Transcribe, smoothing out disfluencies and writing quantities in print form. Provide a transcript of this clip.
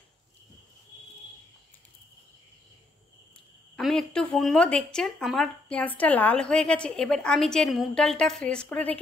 আমি একটু ফুনবো, দেখছেন আমার পেঁয়াজটা লাল হয়ে গেছে। এবার আমি যে মুগ ডালটা ফ্রেশ করে রেখে